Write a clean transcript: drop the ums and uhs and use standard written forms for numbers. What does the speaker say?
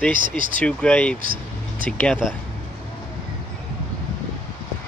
This is two graves together.